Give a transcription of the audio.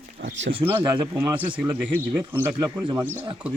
আচ্ছা। কিছু না, যা যা প্রমাণ আছে সেগুলো দেখে দিবে, ফর্মটা ফিল আপ করে জমা দিবে, এক কপি।